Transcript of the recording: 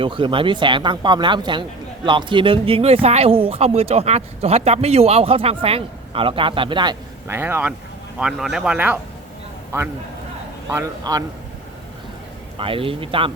คืนมาให้พี่แสงตั้งป้อมแล้วพี่แสงหลอกทีนึงยิงด้วยซ้ายโอ้โหเข้ามือโจฮัทโจฮัทจับไม่อยู่เอาเข้าทางแฟงเอาแล้วกาตัดไม่ได้ไหลให้ออนออนออนได้บอลแล้ว ออน ออนออน ไปที่พี่ตั้ม